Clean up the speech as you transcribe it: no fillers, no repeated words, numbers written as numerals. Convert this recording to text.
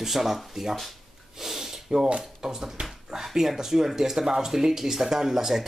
Salattia. Joo, tuosta pientä syöntiä. Sitten mä ostin Lidlistä tällaiset.